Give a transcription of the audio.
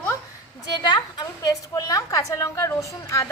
যেটা আমি পেস্ট করলাম কাঁচা লঙ্কা, রসুন, আদা।